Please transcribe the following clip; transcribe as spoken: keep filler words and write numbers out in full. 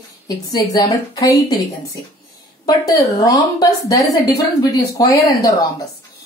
Example, kite we can say. But uh, rhombus, there is a difference between square and the rhombus.